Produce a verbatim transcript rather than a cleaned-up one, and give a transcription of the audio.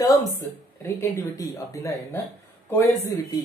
Terms ரீடென்டிவிட்டி அப்படின்னா என்ன, கோயர்சிவிட்டி.